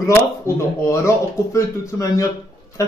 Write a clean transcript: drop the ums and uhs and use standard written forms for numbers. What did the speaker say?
Ugrasz oda arra, akkor föl tudsz menni a